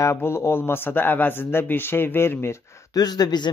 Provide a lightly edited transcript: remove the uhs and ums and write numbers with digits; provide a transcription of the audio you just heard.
Qəbul olmasa da əvəzində bir şey vermir. Düzdür, bizim.